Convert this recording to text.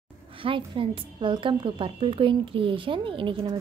Hi friends, welcome to Purple Queen Creation. இன்றைக்கி நம்ம